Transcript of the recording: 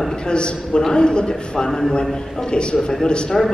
Because when I look at fun, I'm going, okay, so if I go to Starbucks,